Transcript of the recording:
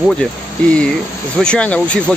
І, звичайно, усі злочинці.